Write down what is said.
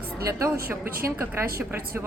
Для того, щоб печінка краще працювала.